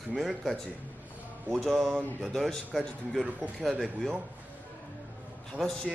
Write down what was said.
금요일까지 오전 8시까지 등교를 꼭 해야 되고요. 5시에.